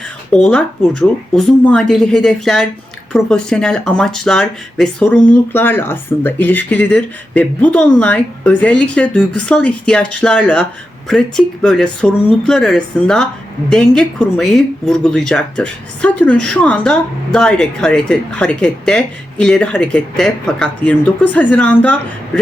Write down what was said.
Oğlak Burcu uzun vadeli hedefler, profesyonel amaçlar ve sorumluluklarla aslında ilişkilidir ve bu dolunay özellikle duygusal ihtiyaçlarla pratik böyle sorumluluklar arasında denge kurmayı vurgulayacaktır. Satürn şu anda direkt harekette, ileri harekette, fakat 29 Haziran'da